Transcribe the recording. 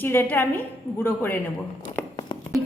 চিড়েটা আমি গুঁড়ো করে নেব।